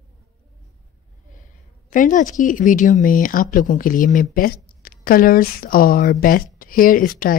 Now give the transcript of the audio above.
Friends, आज की video में आप लोगों के लिए मैं बेस्ट कलर्स और best hair style.